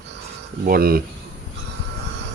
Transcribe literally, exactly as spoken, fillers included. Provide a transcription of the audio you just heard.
บน